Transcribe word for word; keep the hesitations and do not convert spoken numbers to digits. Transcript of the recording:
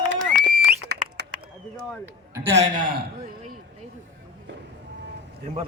అంటే ఆయన.